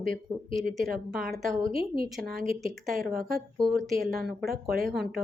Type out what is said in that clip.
ಬೇಕು. ಈ ರೀತಿ ರಬ್ ಮಾಡ್ತಾ ಹೋಗಿ ನೀವು ಚೆನ್ನಾಗಿ ತಿಕ್ತಾ ಇರುವಾಗ ಪೂರ್ತಿ ಎಲ್ಲನೂ ಕೂಡ ಕೊಳೆ ಹೊಂಟು.